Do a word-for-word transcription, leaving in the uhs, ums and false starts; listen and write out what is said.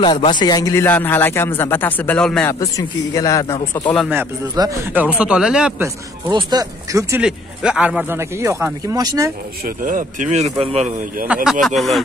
Barcha yangiliklarni hali akamizdan batafsil bila olmayapmiz, chunki egalaridan ruxsat ololmayapmiz do'stlar. Yo, ruxsat olalyapmiz. Просто ko'pchilik va Alimardon akaga yoqamikin mashina? O'shada Temirov Alimardon ekan. Alimardonlar.